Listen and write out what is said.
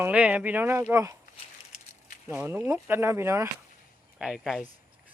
องเล่นะพี่น้องนะก็ หนอนุกๆกันนะพี่น้องนะ ไก่ไก่